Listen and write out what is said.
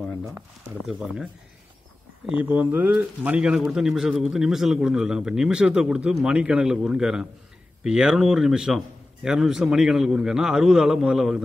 வேண்டாம். அடுத்து பாருங்கள், இப்போ வந்து மணிக்கணக்கு கொடுத்து நிமிஷத்தை கொடுத்து நிமிஷத்தில் கொடுன்னு சொல்கிறாங்க. இப்போ நிமிஷத்தை கொடுத்து மணிக்கணக்கில் கொடுன்னு கேட்குறாங்க. இப்போ 200 நிமிஷம், 200 நிமிஷம் மணிக்கணக்கில் கொடுன்னு கேட்டால் 60ஆல் முதல்ல வகுத்து.